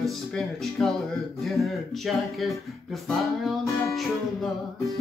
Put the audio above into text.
Spinach-colored dinner jacket, defy all natural laws.